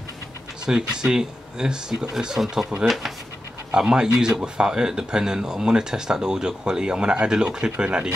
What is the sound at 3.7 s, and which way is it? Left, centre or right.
Speech, right.